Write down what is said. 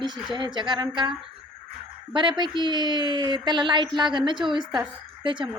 डीसीच्या ह्याच्या, कारण का बऱ्यापैकी त्याला लाईट लागेल ना 24 तास, त्याच्यामुळं.